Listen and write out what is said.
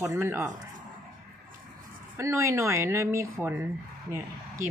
ขนมันออก มันน้อยๆ เลยมีขน เนี่ย